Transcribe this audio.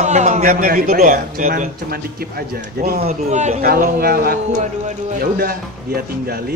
Memang niatnya gitu doang. Cuman di keep aja. Jadi Waduh, kalau nggak laku, ya udah dia tinggalin.